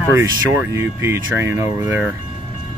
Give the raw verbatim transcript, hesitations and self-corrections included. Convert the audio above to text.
Pretty short U P train over there.